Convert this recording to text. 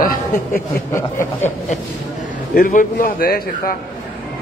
Ele foi pro Nordeste, ele tá.